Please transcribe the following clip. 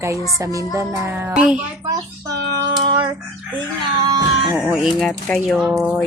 Kayo sa Mindanao. Bye, Pastor! Ingat! Oo, ingat kayo.